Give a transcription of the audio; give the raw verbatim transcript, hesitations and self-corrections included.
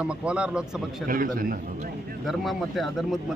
ನಮ್ಮ ಕೋಲಾರ ಲೋಕಸಭಾ ಕ್ಷೇತ್ರದಲ್ಲಿ ಧರ್ಮ ಮತ್ತು ಅಧರ್ಮದ.